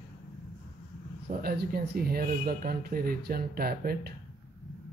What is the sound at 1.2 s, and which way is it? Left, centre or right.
Speech, right.